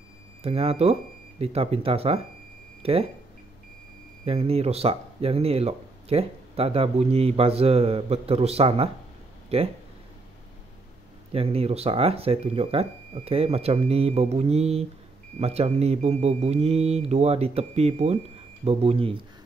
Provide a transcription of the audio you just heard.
Tengah tu litar pintas ah. Okey. Yang ni rosak, yang ni elok. Okey, tak ada bunyi buzzer berterusan ah. Okey. Yang ni rosak ah, saya tunjukkan. Okey, macam ni berbunyi, macam ni pun berbunyi, dua di tepi pun berbunyi.